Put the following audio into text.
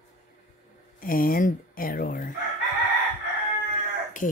And error. Okay.